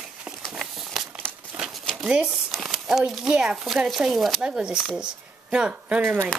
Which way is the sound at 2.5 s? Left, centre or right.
Centre.